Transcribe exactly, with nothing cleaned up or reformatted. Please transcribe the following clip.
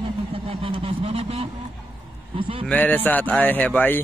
मेरे साथ आए हैं भाई।